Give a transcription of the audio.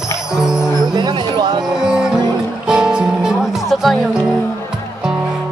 내년에 일로 와야죠. 아, 진짜 짱이었네.